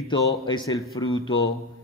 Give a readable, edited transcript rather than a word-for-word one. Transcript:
Bendito es el fruto